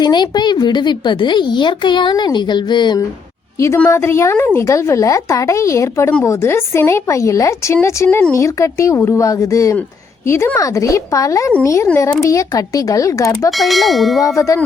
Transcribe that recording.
சினைப்பை விடுவிப்பது இயற்கையான நிகழ்வு. இது மாதிரியான நிகழ்வுல தடை ஏற்படும் போது சினைப்பையில சின்ன சின்ன நீர்க்கட்டி உருவாகுது. இது மாதிரி பல நீர் நிரம்பிய கட்டிகள் கர்ப்பப்பையில உருவாவதன்